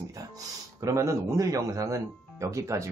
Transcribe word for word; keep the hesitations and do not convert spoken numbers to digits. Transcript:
그러면은 오늘 영상은 여기까지.